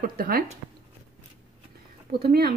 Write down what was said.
করতে হয়। প্রথমে।